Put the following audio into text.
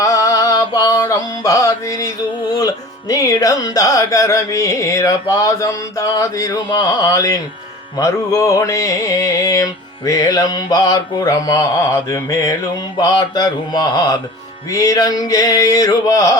பாடம்பார் திரிசூல் நீடந்தாகர வீர பாசம் தாதிருமாலின் மருகோனே. வேலம்பார் குரமாது மேலும் பார்த்தருமாது வீரங்கே இருவா.